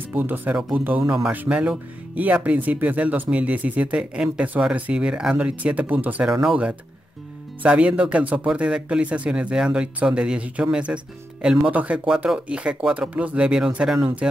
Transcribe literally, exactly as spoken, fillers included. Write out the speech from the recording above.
Punto cero punto uno Marshmallow y a principios del dos mil diecisiete empezó a recibir Android siete punto cero Nougat. Sabiendo que el soporte de actualizaciones de Android son de dieciocho meses, el Moto G cuatro y G cuatro Plus debieron ser anunciados.